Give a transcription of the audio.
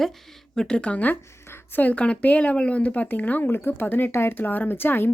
விட்டுருக்காங்க. ஸோ இதுக்கான பே லெவல் வந்து பார்த்திங்கன்னா உங்களுக்கு 18,000த்தில் ஆரம்பித்து.